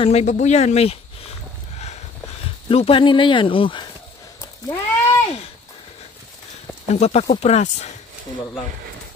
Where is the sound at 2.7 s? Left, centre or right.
Left.